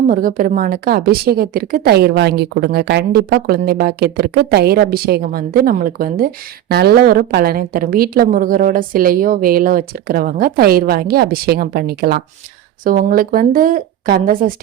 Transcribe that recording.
முருகப்பெருமானுக்கு அபிஷேகத்திற்கு தயிர் வாங்கி கொடுங்க. கண்டிப்பாக குழந்தை பாக்கியத்திற்கு தயிர் அபிஷேகம் வந்து நம்மளுக்கு வந்து நல்ல ஒரு பலனை தரும். வீட்டில் முருகரோட சிலையோ வேலோ வச்சிருக்கிறவங்க தயிர் வாங்கி அபிஷேகம் பண்ணிக்கலாம். ஸோ உங்களுக்கு வந்து கந்த சஷ்டி